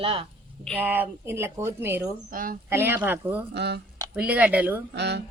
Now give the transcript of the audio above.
ఇంట్లో కొత్తిమీర, కలియాపాకు, ఉల్లిగడ్డలు.